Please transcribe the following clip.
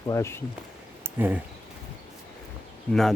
Właśnie na